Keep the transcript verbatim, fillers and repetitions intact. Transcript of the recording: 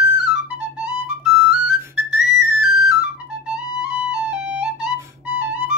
(no speech)